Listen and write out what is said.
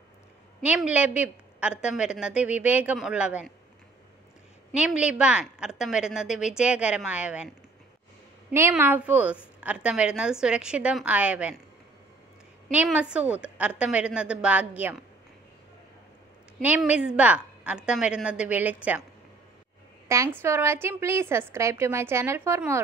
Name Labeeb, അർത്ഥം വരുന്നത് വിവേകം ഉള്ളവൻ. നെയിം ലിബാൻ, അർത്ഥം വരുന്നത് വിജയകരമായവൻ. നെയിം മഹഫൂസ്, അർത്ഥം വരുന്നത് സുരക്ഷിതം ആയവൻ. നെയിം മസൂദ്, അർത്ഥം വരുന്നത് ഭാഗ്യം. നെയിം മിസ്ബ, അർത്ഥം വരുന്നത് വെളിച്ചം. Thanks for watching. Please subscribe to my channel for more.